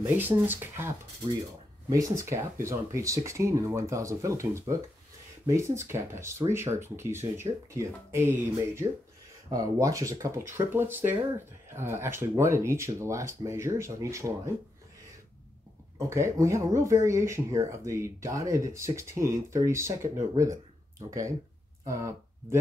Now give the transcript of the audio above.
Mason's Cap Reel. Mason's Cap is on page 16 in the 1000 Fiddle Tunes book. Mason's Cap has three sharps in key signature, key of A major. Watch, there's a couple triplets there, actually one in each of the last measures on each line. Okay, we have a real variation here of the dotted 16 32nd note rhythm, okay?